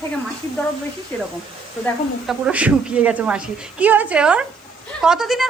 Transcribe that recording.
থেকে মাসির দরদ বেশি সেরকম। তো দেখো মুখটা পুরো শুকিয়ে গেছে মাসি। কি হয়েছে ওর? কতদিনের?